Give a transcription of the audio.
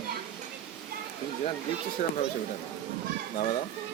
তুমি যেরকম দেখছো সেরকম ভাবে ছবিটা নাও। নামা দাও।